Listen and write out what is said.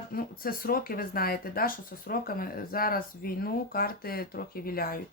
Ну, це сроки, ви знаєте, да, що со сроками зараз війну карти трохи віляють.